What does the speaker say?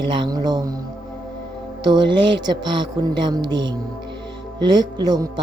หลังลง ตัวเลขจะพาคุณดำดิ่ง ลึกลงไป